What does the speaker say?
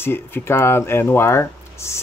Ficar no ar.